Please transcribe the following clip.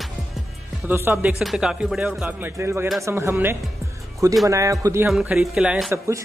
तो दोस्तों आप देख सकते हैं काफ़ी बढ़िया और काफ़ी मटेरियल वगैरह सब हमने खुद ही बनाया, खुद ही हम खरीद के लाए हैं सब कुछ।